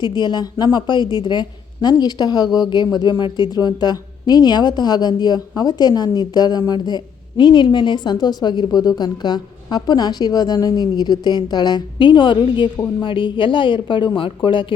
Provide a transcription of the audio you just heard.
ಇದೆಯಲ್ಲ, ನಮ್ಮಪ್ಪ ಇದ್ದಿದ್ರೆ ನನಗಿಷ್ಟ ಆಗೋಗೆ ಮದುವೆ ಮಾಡ್ತಿದ್ರು ಅಂತ. ನೀನು ಯಾವತ್ತು ಹಾಗಂದ್ಯೋ ಅವತ್ತೇ ನಾನು ನಿರ್ಧಾರ ಮಾಡಿದೆ. ನೀನು ಇನ್ಮೇಲೆ ಸಂತೋಷವಾಗಿರ್ಬೋದು ಕನಕ, ಅಪ್ಪನ ಆಶೀರ್ವಾದನೂ ನಿನಗಿರುತ್ತೆ ಅಂತಾಳೆ. ನೀನು ಅರುಣ್ಗೆ ಫೋನ್ ಮಾಡಿ ಎಲ್ಲ ಏರ್ಪಾಡು ಮಾಡ್ಕೊಳ್ಳೋಕೆ.